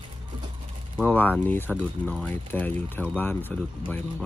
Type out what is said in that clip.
เมื่อวานนี้สะดุดน้อย แต่อยู่แถวบ้านสะดุดบ่อยมาก